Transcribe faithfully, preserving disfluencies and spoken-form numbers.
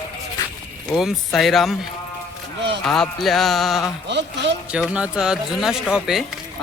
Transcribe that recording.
ओम साईराम. हा आपल्या जेवणाचा जुना स्टॉप आहे.